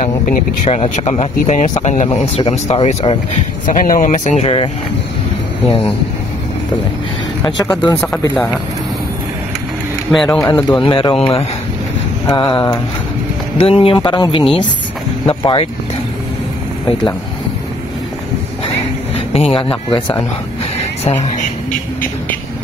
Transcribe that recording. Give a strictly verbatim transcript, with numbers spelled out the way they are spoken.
Pinipicturean at saka makita nyo sa kanilang mga Instagram stories or sa kanilang mga messenger. Yan. Tuloy. At saka doon sa kabila, merong ano doon, merong uh, doon yung parang Venice na part. Wait lang. Nahingal na ako guys sa ano, sa.